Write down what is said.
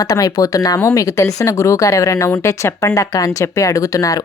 సతమతమైపోతున్నాము. మీకు తెలిసిన గురువు గారు ఎవరైనా ఉంటే చెప్పండి అక్క అని చెప్పి అడుగుతున్నారు.